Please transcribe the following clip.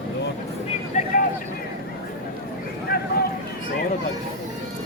Sonra tak.